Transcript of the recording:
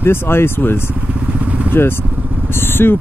This ice was just super.